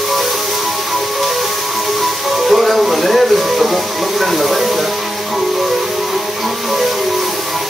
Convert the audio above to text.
Go down the neighbours if they're looking in the window.